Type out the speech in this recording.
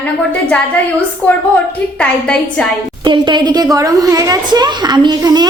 রান্না করতে যা যা ইউজ করবো ওর ঠিক তাই তাই চাই। তেলটা এদিকে গরম হয়ে গেছে, আমি এখানে